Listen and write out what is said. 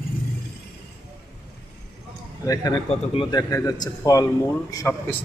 আর এখানে কতগুলো দেখা যাচ্ছে ফলমূল সবকিছু।